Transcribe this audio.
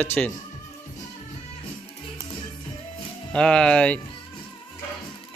Chin. Hi.